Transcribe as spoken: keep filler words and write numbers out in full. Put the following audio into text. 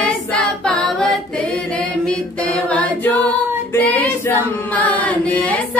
ऐसा पावत रे मितवा जो दे सम्मान ऐसा।